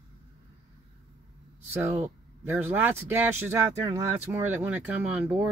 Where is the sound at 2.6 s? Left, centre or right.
Centre.